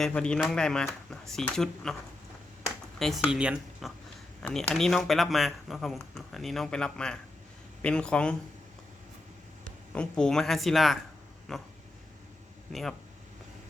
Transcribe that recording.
พอดีน้องได้มาเนาะสี่ชุดเนาะ ให้สี่เหรียญเนาะอันนี้น้องไปรับมาเนาะครับผมเนาะอันนี้น้องไปรับมา เป็นของ หลวงปู่มหาศิลาเนาะ นี่ครับ